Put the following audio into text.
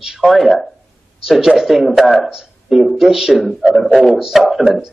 China, suggesting that the addition of an oral supplement.